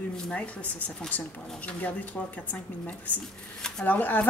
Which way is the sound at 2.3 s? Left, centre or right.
Left.